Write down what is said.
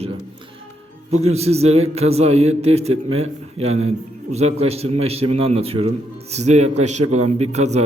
Bugün sizlere kazayı deft etme, yani uzaklaştırma işlemini anlatıyorum. Size yaklaşacak olan bir kaza.